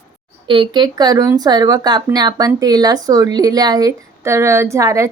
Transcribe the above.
एक एक करून सर्व कापण्या आपण तेलात सोडलेल्या आहेत. तर झाऱ्या.